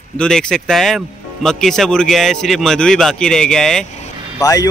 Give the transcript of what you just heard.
तो देख सकता है मक्की सब उड़ गया है, सिर्फ मधु ही बाकी रह गया है। भाई।